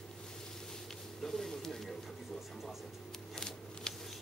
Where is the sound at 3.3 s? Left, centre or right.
Centre.